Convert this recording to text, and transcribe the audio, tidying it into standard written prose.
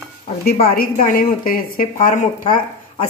अगदी बारीक दाणे होते ह्याचे, फार मोठा.